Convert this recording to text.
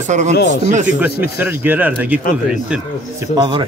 Seg wasmi tefra lgirra ar dagi kubrin-ten. C'est pas vrai.